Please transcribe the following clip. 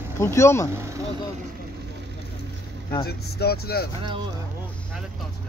Pult yo'qmi? Ha. Sizda ochiladi. Mana u kalitni ochiladi.